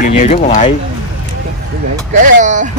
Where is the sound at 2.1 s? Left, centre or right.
Right.